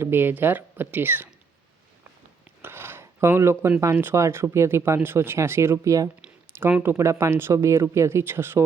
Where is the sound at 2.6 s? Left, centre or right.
Right.